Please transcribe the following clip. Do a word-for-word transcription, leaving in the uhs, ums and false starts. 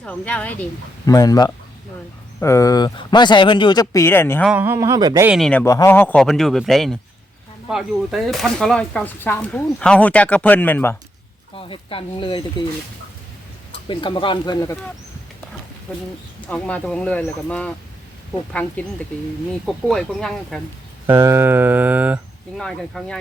ของเจ้าให้ดิน แม่นบ่ เลย เออมาใส่เพิ่นอยู่จักปีได้นี่เฮาเฮาเฮาแบบใดนี่น่ะบ่เฮาเฮาขอเพิ่นอยู่แบบใดนี่ ก็อยู่แต่พันเก้าร้อยเก้าสิบสามพูน เฮาฮู้จักกับเพิ่นแม่นบ่ ก็เหตุการณ์ของเลยตะกี้เป็นกรรมการเพิ่นแล้วก็เพิ่นออกมาตรงเลยแล้วก็มาปลูกพังกินตะกี้มีกกกล้วยกกหยังแถว เออ ยังน้อยกันเขาใหญ่